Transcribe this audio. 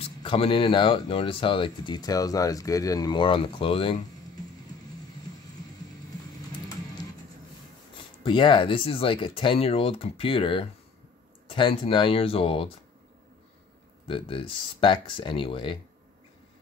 Coming in and out. Notice how like the detail is not as good anymore on the clothing. But yeah, this is like a 10-year-old computer, 10 to 9 years old. The specs anyway.